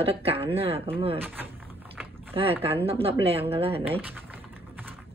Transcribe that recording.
有得揀啦，咁啊，梗係揀粒粒靚㗎啦，係咪？